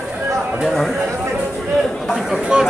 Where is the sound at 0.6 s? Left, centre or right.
Centre.